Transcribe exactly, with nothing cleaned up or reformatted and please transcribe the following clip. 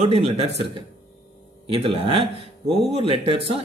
Thirteen letters இருக்கு. இதுல ஒவ்வொரு லெட்டர்ஸும்.